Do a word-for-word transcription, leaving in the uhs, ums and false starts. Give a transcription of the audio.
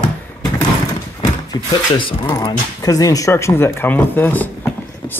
If you put this on, because the instructions that come with this